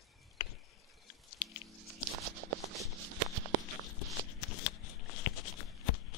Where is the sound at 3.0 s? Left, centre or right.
Right.